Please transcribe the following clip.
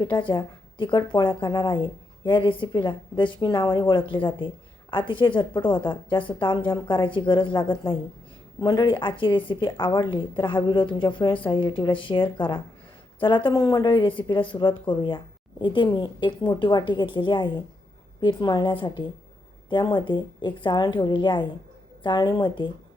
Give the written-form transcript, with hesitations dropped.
पिठाच्या तिखट पोळ्या करणार आहे. या रेसिपीला दशमी नावाने ओळखले जाते. अतिशय झटपट होतात, जास्त तामझाम करायची गरज लागत नाही. मंडळी, आजची रेसिपी आवडली तर हा व्हिडिओ तुमच्या फ्रेंड्स रिलेटिव्हला शेअर करा. चला तर मग मंडळी, रेसिपीला सुरुवात करूया. इथे मी एक मोठी वाटी घेतलेली आहे पीठ मळण्यासाठी. त्यामध्ये एक चाळण ठेवलेली आहे. चाळणीमध्ये.